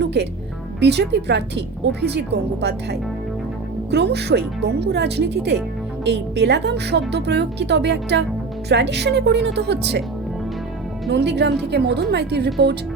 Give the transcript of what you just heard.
তমলুকের বিজেপি প্রার্থী অভিজিৎ গঙ্গোপাধ্যায়। ক্রমশই বঙ্গ রাজনীতিতে এই বেলাগাম শব্দ প্রয়োগ কি তবে একটা ট্র্যাডিশনে পরিণত হচ্ছে? নন্দীগ্রাম থেকে মদন মাইতির রিপোর্ট,